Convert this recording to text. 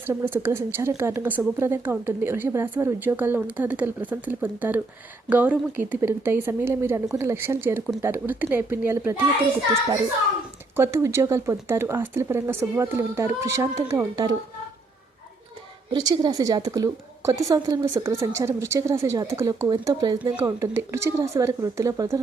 సంవత్సరంలో శుక్ర సంచారం కారణంగా శుభప్రదంగా ఉంటుంది. వృషభ రాశి వారి ఉద్యోగాల్లో ఉన్నతాధికారులు ప్రశంసలు పొందుతారు. గౌరవం, కీర్తి పెరుగుతాయి. ఈ సమయంలో మీరు అనుకున్న లక్ష్యాలు చేరుకుంటారు. వృత్తి నైపుణ్యాలు ప్రతి ఒక్కరూ గుర్తిస్తారు. కొత్త ఉద్యోగాలు పొందుతారు. ఆస్తుల పరంగా శుభవార్తలు వింటారు. ప్రశాంతంగా ఉంటారు. వృశ్చిక రాశి జాతకులు కొత్త సంవత్సరంలో శుక్ర సంచారం వృశ్చిక రాశి జాతకులకు ఎంతో ప్రయోజనంగా ఉంటుంది. వృశ్చిక రాశి వారికి వృత్తిలో.